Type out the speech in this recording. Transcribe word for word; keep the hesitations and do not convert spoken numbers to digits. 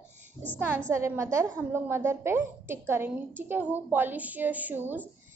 इसका आंसर है मदर, हम लोग मदर पे टिक करेंगे, ठीक है। Who polish your shoes?